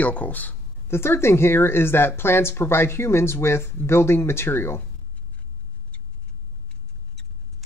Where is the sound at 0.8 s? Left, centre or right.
Left.